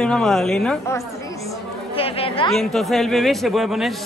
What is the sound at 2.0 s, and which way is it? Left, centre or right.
Chatter, centre.